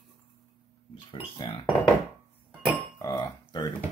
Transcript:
Just for the center. 30.